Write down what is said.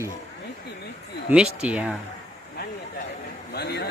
મિષ્ટી, હા.